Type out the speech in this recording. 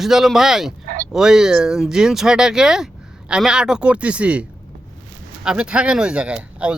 রশিদ আলম ভাই, ওই জিন ছয়টাকে আমি আটক করতেছি, আপনি থাকেন ওই জায়গায়।